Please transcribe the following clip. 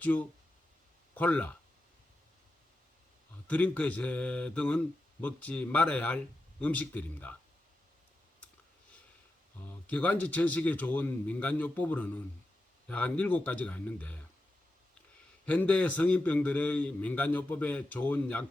맥주, 콜라, 드링크 등은 먹지 말아야 할 음식들입니다. 기관지 천식에 좋은 민간요법으로는 약 한 7가지가 있는데, 현대 성인병들의 민간요법에 좋은 약.